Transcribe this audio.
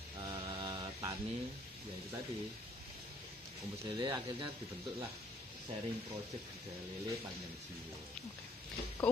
Tani, ya itu tadi, Kompes Lele akhirnya dibentuklah sharing project budidaya lele Panjang Siwo.